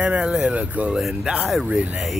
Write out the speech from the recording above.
Analytical and I relate.